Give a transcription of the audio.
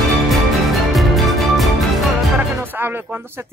Para que nos hable cuándo se